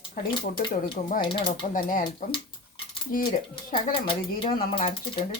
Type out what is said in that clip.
കടുക് പൊട്ടി തൊടുക്കുമ്പോൾ അതിനോടൊപ്പം തന്നെ അല്പം ജീരകം, ശകലം മതി. ജീരകം നമ്മൾ അരച്ചിട്ടുണ്ട്.